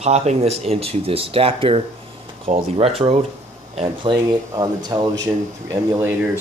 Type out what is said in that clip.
Popping this into this adapter called the Retrode and playing it on the television through emulators.